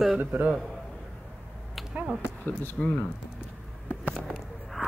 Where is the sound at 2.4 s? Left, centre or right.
Left.